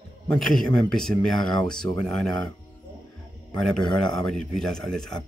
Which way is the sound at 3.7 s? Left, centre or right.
Centre.